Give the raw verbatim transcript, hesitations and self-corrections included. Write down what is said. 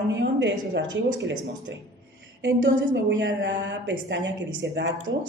Unión de esos archivos que les mostré. Entonces me voy a la pestaña que dice datos.